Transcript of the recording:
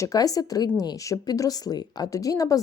Дочекайся 3 дні, щоб підросли, а тоді й на базар.